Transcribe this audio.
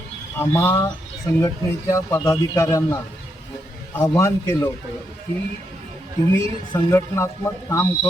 आम्हा संघटनेच्या पदाधिकाऱ्यांना आव्हान केलं होतं की तुम्ही संघटनात्मक काम करून.